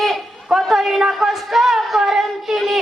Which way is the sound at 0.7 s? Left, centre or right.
Centre.